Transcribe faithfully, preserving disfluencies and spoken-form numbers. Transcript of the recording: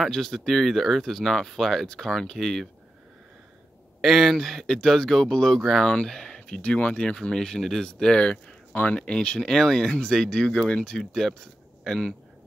Not just a theory, the earth is not flat, it's concave. And it does go below ground. If you do want the information, it is there on Ancient Aliens. They do go into depth and